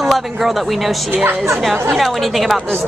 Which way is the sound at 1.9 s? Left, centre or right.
Centre.